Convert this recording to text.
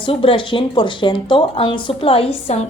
Sobra 100% ang supply sang